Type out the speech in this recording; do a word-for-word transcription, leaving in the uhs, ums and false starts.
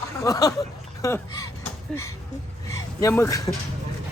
ยามมื้อ